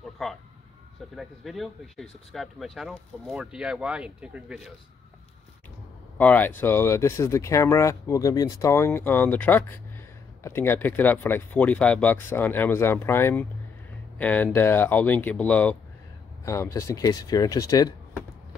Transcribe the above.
Or car. So if you like this video, make sure you subscribe to my channel for more DIY and tinkering videos. Alright, so this is the camera we're going to be installing on the truck. I think I picked it up for like 45 bucks on Amazon Prime, and I'll link it below just in case if you're interested.